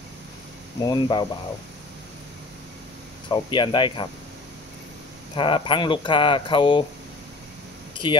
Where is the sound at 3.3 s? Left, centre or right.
Centre.